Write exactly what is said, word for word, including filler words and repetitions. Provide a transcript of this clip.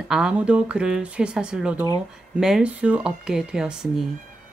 아무도 그를 쇠사슬로도 맬 수 없게 되었으니.